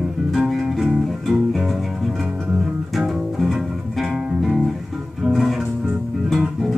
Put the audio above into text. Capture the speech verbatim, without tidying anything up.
(no speech)